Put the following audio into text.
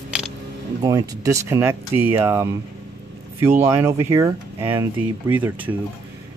I'm going to disconnect the fuel line over here and the breather tube.